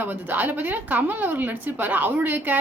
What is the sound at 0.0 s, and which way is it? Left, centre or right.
A woman's voice, right.